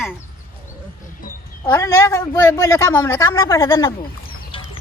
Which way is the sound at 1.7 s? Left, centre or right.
Centre.